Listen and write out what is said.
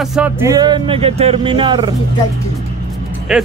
Tiene que terminar.